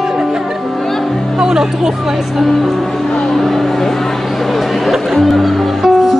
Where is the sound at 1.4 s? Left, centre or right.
Centre.